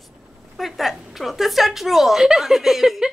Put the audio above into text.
Where'd that drool? That's not drool on the baby.